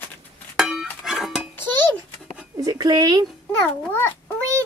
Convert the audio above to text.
Clean. Is it clean? No, what? We